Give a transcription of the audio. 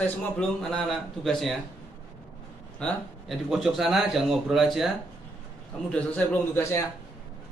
Semua belum anak-anak tugasnya? Hah? Yang di pojok sana jangan ngobrol aja. Kamu udah selesai belum tugasnya?